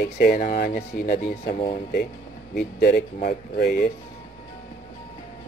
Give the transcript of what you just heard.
Eksena nga niya si Nadine Samonte with Direk Mark Reyes.